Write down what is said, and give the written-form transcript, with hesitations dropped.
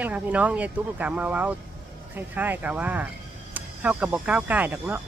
ค่ะพี่น้องยายตุ้มกะมาเว้า คล้ายๆกับว่า เฮากับบอกก้าวก่ายดอกเนาะ